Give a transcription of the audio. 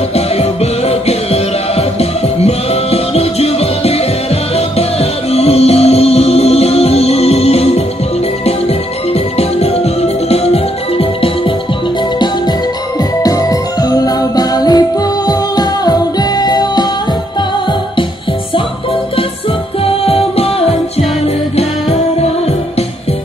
Ayo bergerak menuju Bali era baru. Pulau Bali, Pulau Dewata, sampun kasub ke mancanegara.